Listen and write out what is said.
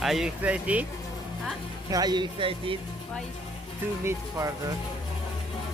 Are you excited? Huh? Are you excited Why? To meet father?